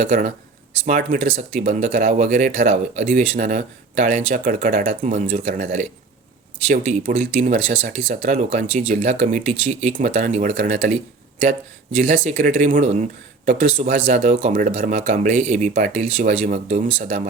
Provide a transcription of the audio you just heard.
करणं, smart meter सक्ती बंद करा वगैरे ठराव अधिवेशनानं टाळ्यांच्या कडकडाटात मंजूर करण्यात आले. शेवटी पुढील 3 वर्षासाठी 17 लोकांची जिल्हा कमिटीची एकमतानं निवड करण्यात आली. त्यात जिल्हा सेक्रेटरी म्हणून doctor Subhash Jadhav, comrade Bharma Kamble, AB. Patil, Shivaji Magdum, Sada.